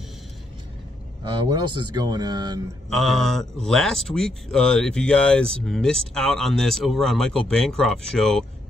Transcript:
What else is going on? Last week, if you guys missed out on this over on Michael Bancroft's show,